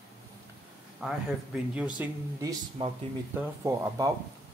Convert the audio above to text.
I have been using this multimeter for about